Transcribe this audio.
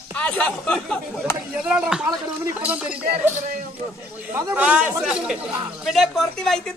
உனக்கு எதனால மாலை கட்டுறது இப்பதான் தெரியுது. பின்ன குறத்தி வைத்து.